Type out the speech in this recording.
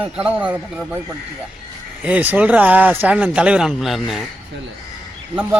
கணவன் பண்ணுற மாதிரி பண்ணிட்டீங்க. ஏய் சொல்கிறா, ஸ்டாண்ட்ல தலைவர் அனுப்புனாருன்னு. நம்ம.